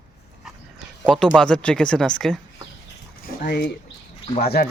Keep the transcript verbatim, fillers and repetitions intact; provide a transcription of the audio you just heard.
কত বাজেট রেখেছেন আজকে? ভাই, বাজার।